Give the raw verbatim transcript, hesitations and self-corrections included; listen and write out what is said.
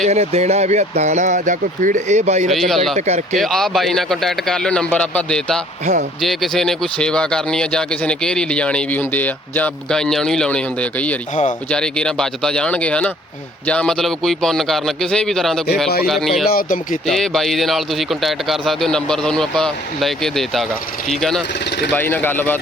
ਇਹਨੇ ਦੇਣਾ ਵੀ ਆ ਦਾਣਾ ਜਾਂ ਕੋਈ ਫੀਡ, ਇਹ ਬਾਈ ਨਾਲ ਸਹੀ ਗੱਲ ਆ। ਕੰਟੈਕਟ ਕਰਕੇ। ਇਹ ਆ ਬਾਈ ਨਾਲ ਕੰਟੈਕਟ ਕਰ ਲਿਓ, ਨੰਬਰ ਆਪਾਂ ਦੇਤਾ। ਹਾਂ। ਜੇ ਕਿਸੇ ਨੇ ਕੋਈ ਸੇਵਾ ਕਰਨੀ ਆ ਜਾਂ ਕਿਸੇ ਨੇ ਕੇਰੀ ਲਿਜਾਣੀ ਵੀ ਹੁੰਦੇ ਆ ਜਾਂ ਗਾਈਆਂ ਨੂੰ ਹੀ ਲਾਉਣੇ ਹੁੰਦੇ ਆ ਕਈ ਵਾਰੀ, ਹਾਂ। ਵਿਚਾਰੇ ਕੇਰਾਂ ਬਚ ਤਾਂ ਜਾਣਗੇ ਹਨਾ, ਜਾਂ ਮਤਲਬ ਕੋਈ ਪੁੰਨ ਕਰਨਾ, ਕਿਸੇ ਵੀ ਤਰ੍ਹਾਂ ਦਾ ਕੋਈ ਹੈਲਪ ਇਹ ਬਾਈ ਨੇ ਕਰਨੀ ਆ, ਪਹਿਲਾ ਉਦਮ ਕੀਤਾ। ਤੇ ਇਹ ਬਾਈ ਦੇ ਨਾਲ ਤੁਸੀਂ ਕੰਟੈਕਟ ਕਰ ਸਕਦੇ ਹੋ, ਨੰਬਰ ਤੁਹਾਨੂੰ ਆਪਾਂ ਲੈ ਕੇ ਦੇਤਾਗਾ, ਠੀਕ ਆ ਨਾ? ਤੇ ਬਾਈ ਨਾਲ ਗੱਲਬਾਤ।